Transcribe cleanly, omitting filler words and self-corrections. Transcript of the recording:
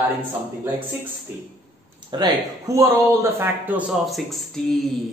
Something like 60. Right? Who are all the factors of 60?